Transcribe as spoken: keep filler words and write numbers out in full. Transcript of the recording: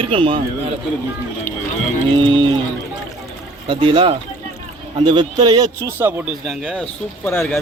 இருக்கணுமா? ம். பார்த்தீங்களா, அந்த வெத்தலையே ஜூஸாக போட்டு வச்சுட்டாங்க. சூப்பராக இருக்குது.